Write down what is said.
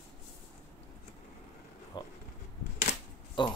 好。